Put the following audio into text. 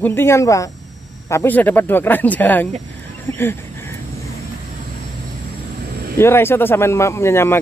Guntingan, Pak. Tapi sudah dapat dua keranjang. Ya ra iso to sampean.